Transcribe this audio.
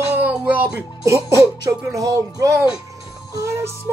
Where I'll be choking homegrown.